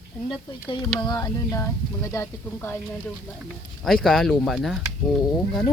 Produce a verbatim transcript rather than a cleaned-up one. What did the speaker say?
Ano na po ito yung mga ano na, mga dati pong kain ng luma na. Ay, ka, luma na. Oo, ngano.